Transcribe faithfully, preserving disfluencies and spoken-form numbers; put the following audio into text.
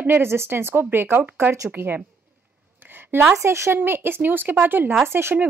अपने रेजिस्टेंस को ब्रेकआउट कर चुकी है। लास्ट सेशन में इस न्यूज़ के बाद जो लास्ट सेशन में।